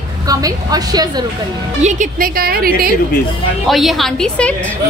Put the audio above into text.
Comment और share जरूर करिए। ये कितने का है रिटेल? 80 रुपीज। और ये हांडी सेट?